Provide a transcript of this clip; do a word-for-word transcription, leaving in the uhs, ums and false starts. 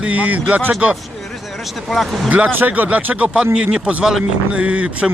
I dlaczego, Resztę Polaków dlaczego, dlaczego pan nie, nie pozwala mi y, przemówić?